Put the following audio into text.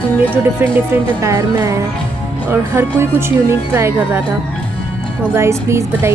जो different different attire में आए हैं और हर कोई कुछ यूनिक ट्राई कर रहा था। और गाइस प्लीज़ बताइए।